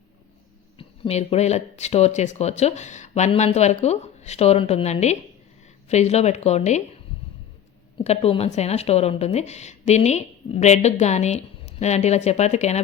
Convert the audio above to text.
మీరు కూడా ఇలా స్టోర్ చేసుకోవచ్చు. 1 మంత్ వరకు స్టోర్ ఉంటుందండి. ఫ్రిడ్జ్లో పెట్టుకోండి, ఇంకా 2 మంత్స్ అయినా స్టోర్ ఉంటుంది. దీన్ని బ్రెడ్కి కానీ లేదంటే ఇలా చపాతీకైనా.